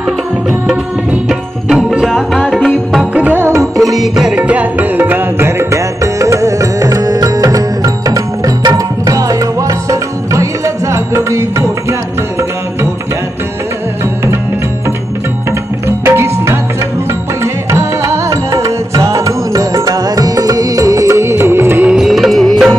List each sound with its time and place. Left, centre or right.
1.7 s music: centre
3.2 s music: right
3.4 s music: right
4.0 s music: centre
4.5 s music: right
16.1 s music: right
17.6 s music: right
21.9 s music: centre